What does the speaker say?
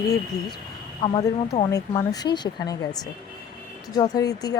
ভিড়, আমাদের মতো অনেক মানুষই সেখানে গেছে। তো যথারীতি।